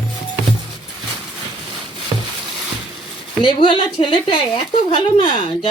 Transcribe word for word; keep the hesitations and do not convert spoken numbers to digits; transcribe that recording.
লেবুওয়ালা ছেলেটা এত ভালো না।